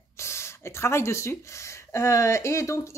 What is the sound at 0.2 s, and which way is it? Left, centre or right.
Speech, left.